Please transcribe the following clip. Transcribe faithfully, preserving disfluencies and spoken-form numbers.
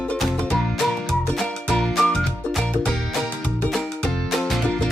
(no speech)